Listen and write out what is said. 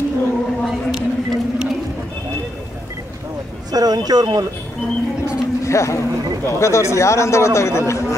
Sir ಒಂಚೂರು ಮೂಲ ಮುಖ ತೋರಿಸಿ ಯಾರು ಅಂತ ಗೊತ್ತಾಗೋದಿಲ್ಲ.